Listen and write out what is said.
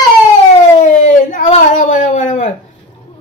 Awan, awan, awan, awan.